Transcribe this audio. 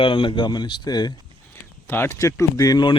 గమనిస్తే తాటి చెట్టు దీనిలోని.